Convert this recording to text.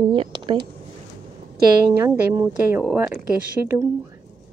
Nyiam peb. Ces nyob ntev mus ces yuav ua kev sib dub muag.